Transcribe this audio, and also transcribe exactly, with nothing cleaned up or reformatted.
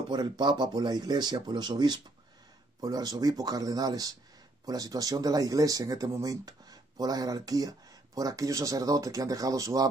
Por el Papa, por la Iglesia, por los obispos, por los arzobispos cardenales, por la situación de la Iglesia en este momento, por la jerarquía, por aquellos sacerdotes que han dejado su hábito.